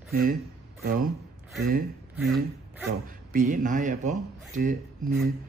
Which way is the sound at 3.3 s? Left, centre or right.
Right.